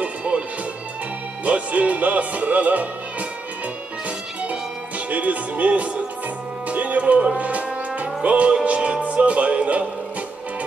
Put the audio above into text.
Больше, но сильна страна. Через месяц и не больше кончится война.